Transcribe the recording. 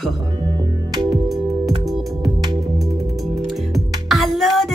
I love